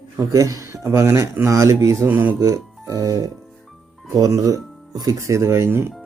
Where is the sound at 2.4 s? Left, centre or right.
Right.